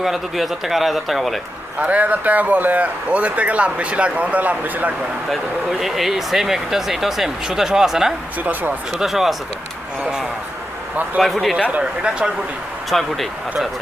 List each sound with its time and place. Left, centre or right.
0.0 s speech: centre
1.8 s speech: right
5.8 s speech: centre
11.2 s speech: centre
11.6 s speech: centre
12.9 s speech: centre